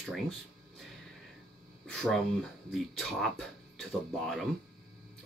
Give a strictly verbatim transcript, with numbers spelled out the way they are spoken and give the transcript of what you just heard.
Strings from the top to the bottom.